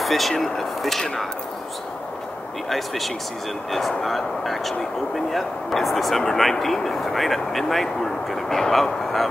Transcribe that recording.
Fishing aficionados. The ice fishing season is not actually open yet. It's December 19th, and tonight at midnight we're going to be allowed to have